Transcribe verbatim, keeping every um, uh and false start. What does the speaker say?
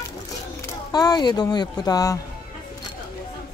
아, 얘 너무 예쁘다.